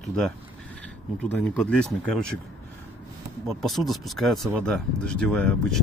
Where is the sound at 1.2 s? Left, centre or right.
Centre.